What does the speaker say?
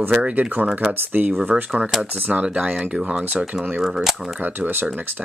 Very good corner cuts. The reverse corner cuts, it's not a Diane Guhong, so it can only reverse corner cut to a certain extent.